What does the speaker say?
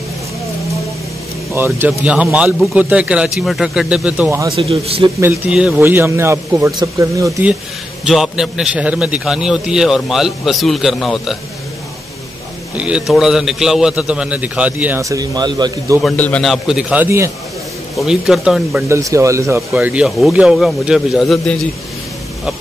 और जब यहाँ माल बुक होता है कराची में ट्रक अड्डे पे, तो वहाँ से जो स्लिप मिलती है वही हमने आपको व्हाट्सअप करनी होती है, जो आपने अपने शहर में दिखानी होती है और माल वसूल करना होता है। तो ये थोड़ा सा निकला हुआ था तो मैंने दिखा दिया यहाँ से भी माल। बाकी दो बंडल मैंने आपको दिखा दिए हैं। उम्मीद करता हूँ इन बंडल्स के हवाले से आपको आइडिया हो गया होगा। मुझे अब इजाज़त दें जी। अब।